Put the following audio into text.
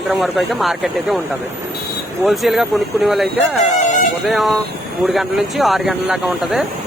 వరకు అయితే మార్కెట్ అయితే ఉంటుంది. హోల్సేల్ గా కొనుక్కునే వాళ్ళు అయితే ఉదయం 3 గంటల నుంచి 6 గంటల దాకా ఉంటది.